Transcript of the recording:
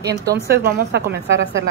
Entonces vamos a comenzar a hacer la